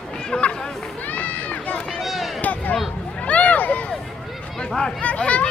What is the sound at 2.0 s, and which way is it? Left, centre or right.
Run, centre.